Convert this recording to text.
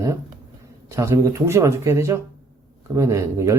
자, 그럼 이거 동시에 만족해야 되죠? 그러면은 이거